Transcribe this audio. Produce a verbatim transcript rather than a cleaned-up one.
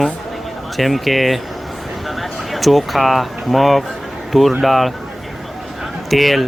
જેમ કે ચોખા, મગ, તુર દાળ, તેલ.